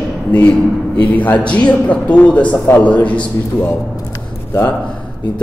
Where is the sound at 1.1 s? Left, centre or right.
Centre.